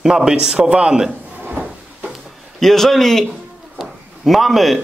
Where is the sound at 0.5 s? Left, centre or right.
Right.